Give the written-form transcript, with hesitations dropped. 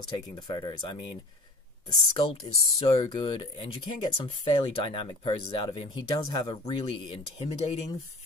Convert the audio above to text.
Taking the photos. I mean, the sculpt is so good, and you can get some fairly dynamic poses out of him. He does have a really intimidating